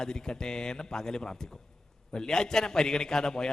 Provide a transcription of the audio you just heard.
അതിരിക്കട്ടെ എന്ന് പകല് പ്രാർത്ഥിക്കും. വെള്ളിയാഴ്ചനെ പരിഗണിക്കാതെ പോയാൽ.